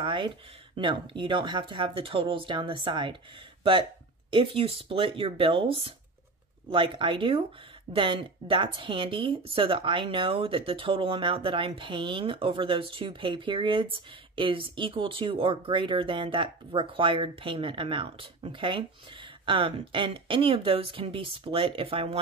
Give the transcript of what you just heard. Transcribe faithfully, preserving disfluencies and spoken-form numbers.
No, you don't have to have the totals down the side. But if you split your bills like I do, then that's handy so that I know that the total amount that I'm paying over those two pay periods is equal to or greater than that required payment amount, okay? Um, and any of those can be split if I want.